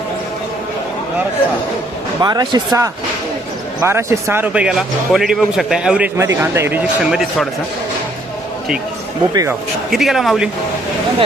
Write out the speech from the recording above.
1206, 1206 रुपये गेला. क्वालिटी बघू शकता, ॲव्हरेजमध्ये कांदा आहे, रिजेक्शनमध्ये थोडासा. ठीक. बोपेगाव. किती गेला माऊली?